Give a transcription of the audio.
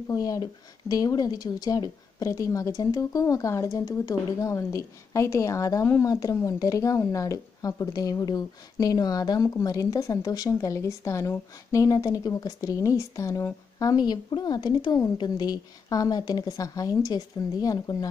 పోయాడు. దేవుడు అది చూచాడు. ప్రతి మగ జంతువుకు ఒక ఆడ జంతువు తోడుగా ఉంది. అయితే ఆదాము మాత్రం ఒంటరిగా ఉన్నాడు. అప్పుడు దేవుడు, నేను ఆదాముకు మరింత సంతోషం కలిగిస్తాను. నేను అతనికి ఒక స్త్రీని ఇస్తాను. ఆమె ఎప్పుడూ అతనితో ఉంటుంది. ఆమె అతనికి సహాయం చేస్తుంది అనుకున్నాడు.